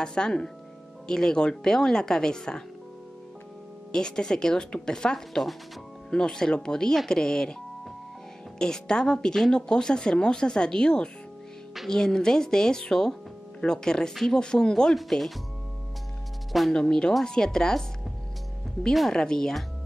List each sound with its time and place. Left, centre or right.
0.0 s a woman's voice: centre
3.9 s a woman's voice: centre
8.5 s a woman's voice: centre
16.7 s a woman's voice: centre
18.9 s a woman's voice: centre